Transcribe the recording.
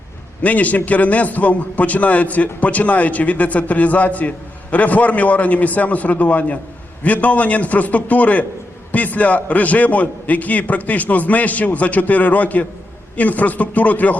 Нинішнім керівництвом, починаючи від децентралізації, реформи органів місцевого самоврядування, відновлення інфраструктури після режиму, який практично знищив за 4 роки інфраструктуру трьох.